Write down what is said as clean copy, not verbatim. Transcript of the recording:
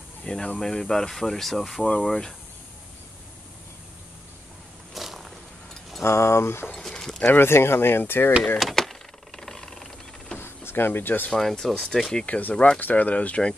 You know, maybe about a foot or so forward. Everything on the interior is going to be just fine. It's a little sticky because the Rockstar that I was drinking.